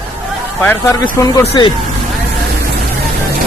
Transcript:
Fire service phone করছি।